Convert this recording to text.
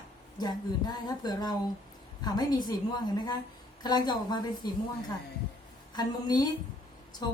อย่างอื่นได้ถ้าเผื่อเรา ไม่มีสีม่วงเห็นไหมคะกำลังจะออกมาเป็นสีม่วงค่ะ อันมุมนี้ โชว์